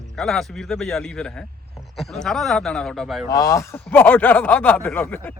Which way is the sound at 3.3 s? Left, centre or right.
Centre.